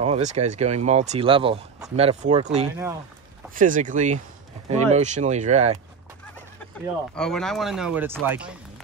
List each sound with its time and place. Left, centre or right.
0.0 s speech: centre
7.2 s speech: centre